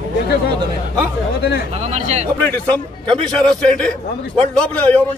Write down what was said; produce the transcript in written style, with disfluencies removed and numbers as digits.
Complaint ఇస్తాం. Commissioner arrest చేయండి. వాళ్ళు లోపల ఎవరు.